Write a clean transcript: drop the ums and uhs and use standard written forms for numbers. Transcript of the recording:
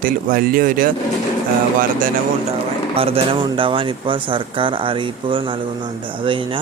വലിയൊരു വർധനവുണ്ടാവാൻ ഇപ്പോൾ സർക്കാർ അറിയിപ്പുകൾ നൽകുന്നുണ്ട്. അത് കഴിഞ്ഞാൽ.